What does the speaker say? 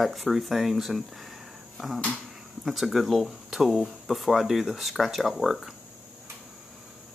Back through things, and that's a good little tool before I do the scratch out work.